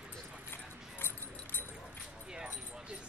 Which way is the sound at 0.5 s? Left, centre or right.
Left.